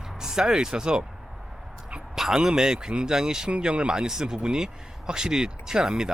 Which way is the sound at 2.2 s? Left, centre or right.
Centre.